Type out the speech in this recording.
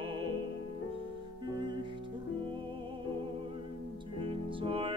Ich träumt in